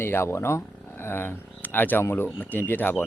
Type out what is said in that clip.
နေတာပေါ့နော်။အဲအားကြောင့်မလို့မတင်ပြတာပေါ့။